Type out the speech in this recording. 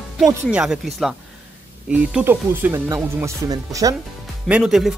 Kontinye avèk lis la e tout okou semèn nan ou di mwens semèn pwochèn. Men nou te vle.